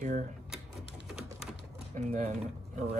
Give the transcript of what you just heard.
Here, and then